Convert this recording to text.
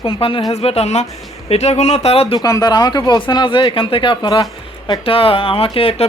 কোম্পানির হ্যাজবেটার না। এটা কোনো তারা দোকানদার আমাকে বলছে না যে এখান থেকে আপনারা একটা আমাকে একটা।